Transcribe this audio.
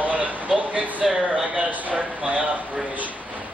When the boat gets there, I gotta start my operation.